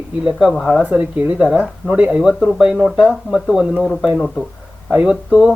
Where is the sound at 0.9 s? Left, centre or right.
Centre.